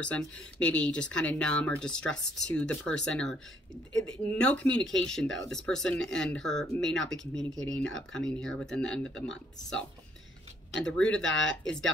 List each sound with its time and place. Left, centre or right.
0.0 s speech: centre
4.0 s speech: right
4.4 s speech: centre